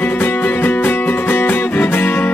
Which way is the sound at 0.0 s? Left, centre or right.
Left.